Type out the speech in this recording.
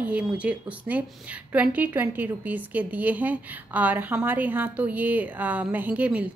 ये मुझे उसने 20-20 रुपीज़ के दिए हैं और हमारे यहाँ तो ये महंगे मिलते।